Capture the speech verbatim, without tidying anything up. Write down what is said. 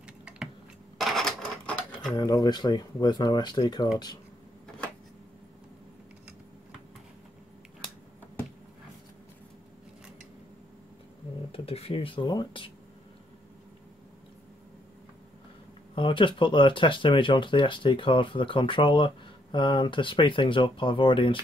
And obviously with no S D cards. Uh, to diffuse the lights. I've just put the test image onto the S D card for the controller, and to speed things up I've already installed